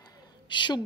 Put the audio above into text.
Choux.